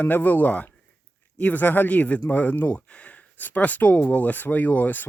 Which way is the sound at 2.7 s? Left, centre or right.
Left.